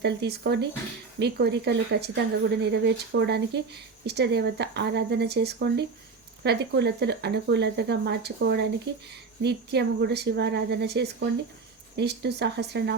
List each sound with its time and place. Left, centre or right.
0.0 s speech: right